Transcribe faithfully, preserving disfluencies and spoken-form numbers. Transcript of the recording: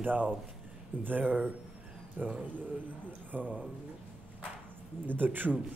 Out their uh, uh, the truth.